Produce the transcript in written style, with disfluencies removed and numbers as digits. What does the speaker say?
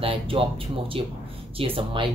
ដែលជាប់ឈ្មោះជាសម័យ។